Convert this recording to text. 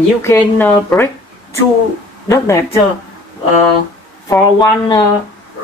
You can break two ductnet for one.